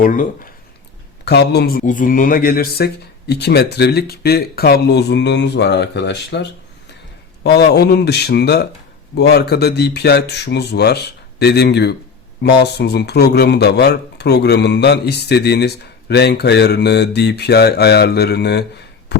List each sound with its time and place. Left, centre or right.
0.0 s speech: left